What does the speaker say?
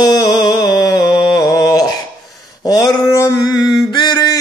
عالرم.